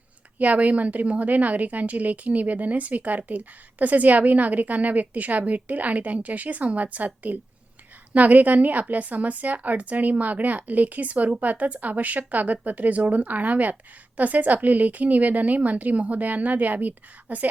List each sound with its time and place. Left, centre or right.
0.3 s a woman's voice: right